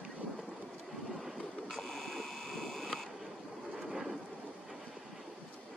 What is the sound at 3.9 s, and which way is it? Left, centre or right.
Thunder, centre.